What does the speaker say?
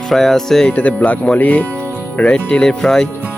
Fry আছে, এটাতে black molly, red টেলের fry.